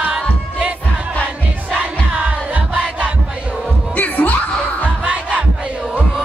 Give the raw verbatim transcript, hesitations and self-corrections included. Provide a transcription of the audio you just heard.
This unconditional love I got for you. This what? This love I got for you.